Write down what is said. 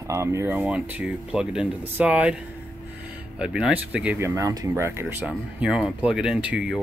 You're going to want to plug it into the side. It'd be nice if they gave you a mounting bracket or something. You're going to want to plug it into